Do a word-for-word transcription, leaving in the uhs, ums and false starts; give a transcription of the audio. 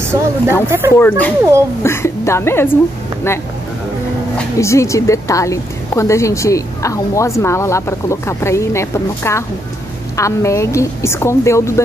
É um Solo dá até pra forno. Um ovo. Dá mesmo, né? E, gente, detalhe, quando a gente arrumou as malas lá pra colocar pra ir, né, pra no carro, a Meg escondeu do